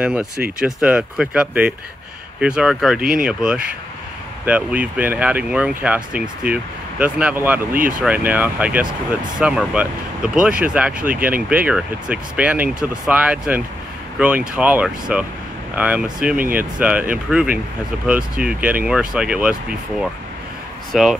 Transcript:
And let's see, just a quick update. Here's our gardenia bush that we've been adding worm castings to. Doesn't have a lot of leaves right now, I guess because it's summer, but the bush is actually getting bigger. It's expanding to the sides and growing taller. So I'm assuming it's improving as opposed to getting worse like it was before. So.